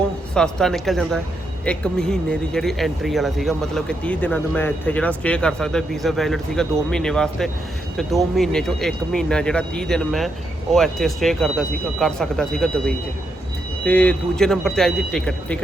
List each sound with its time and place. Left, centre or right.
0.3 s speech: centre